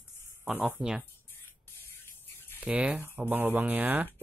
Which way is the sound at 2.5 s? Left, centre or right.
Centre.